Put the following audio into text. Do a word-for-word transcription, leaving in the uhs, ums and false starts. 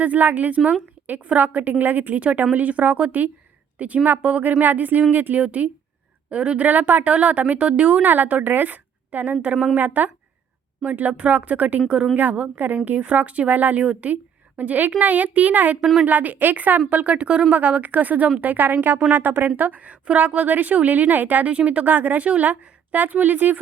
लागलीच मग एक फ्रॉक कटिंगला घेतली. छोट्या मुलीची फ्रॉक होती, तिची मापं वगैरे मी आधीच लिहून घेतली होती. रुद्राला पाठवला होता मी, तो देऊन आला तो ड्रेस. त्यानंतर मग मी आता म्हटलं फ्रॉकचं कटिंग करून घ्यावं, कारण की फ्रॉक शिवायला आली होती. म्हणजे एक नाही आहे, तीन आहेत, पण म्हटलं आधी एक सॅम्पल कट करून बघावं की कसं जमतं आहे, कारण की आपण आतापर्यंत फ्रॉक वगैरे शिवलेली नाही. त्या दिवशी मी तो घागरा शिवला, त्याच मुलीची.